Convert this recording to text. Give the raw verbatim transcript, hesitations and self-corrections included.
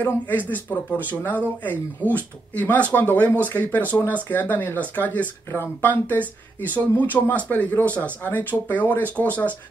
Es desproporcionado e injusto. Y más cuando vemos que hay personas que andan en las calles rampantes y son mucho más peligrosas, han hecho peores cosas.